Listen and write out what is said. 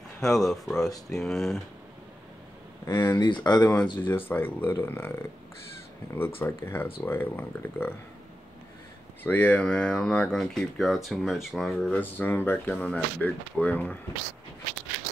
Hella frosty, man. And these other ones are just like little nugs. It looks like it has way longer to go. So yeah, man, I'm not gonna keep y'all too much longer. Let's zoom back in on that big boy one.